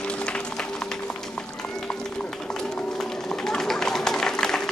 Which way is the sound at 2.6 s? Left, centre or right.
Centre.